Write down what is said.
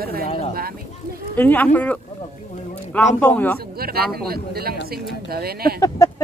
Ini asli Lampung ya. Seger kan Lampung. Deleng sing gawene.